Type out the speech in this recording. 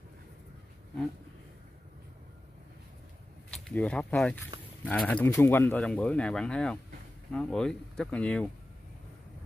Đó. Vừa thấp thôi. Là trong xung quanh tôi trồng bưởi nè, bạn thấy không? Nó bưởi rất là nhiều.